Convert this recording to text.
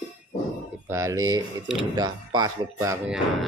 Dibalik itu sudah pas lubangnya.